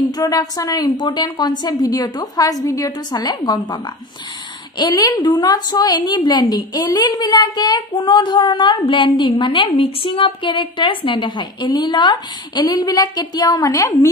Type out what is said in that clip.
Introduction আৰু important concept ভিডিঅ'টো, first ভিডিঅ'টো চালে গম পাবা। Allele do not show any blending. এলিলবিলাকে কোনো ধৰণৰ ব্লেণ্ডিং মানে mixing of characters নেদেখায়। এলিলবিলাক কেতিয়াও মানে।